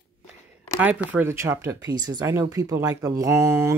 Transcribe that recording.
I prefer the chopped up pieces. I know people like the long